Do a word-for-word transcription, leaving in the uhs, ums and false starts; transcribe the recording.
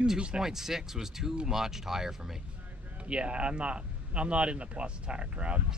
two point six was too much tire for me. Yeah, I'm not I'm not in the plus tire crowd.